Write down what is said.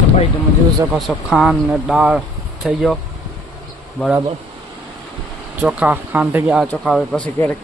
ભાઈ, તમે જોઈ શકો છો, ખાંડ ને દાળ થઈ ગયો બરાબર. ચોખા ખાંડ થઈ ગયા. આ ચોખા હવે પછી ક્યારેક.